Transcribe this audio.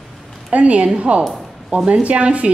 N 年后，我们将寻。